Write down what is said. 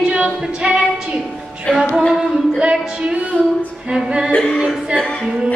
Angels protect you, trouble neglect you, heaven accept you.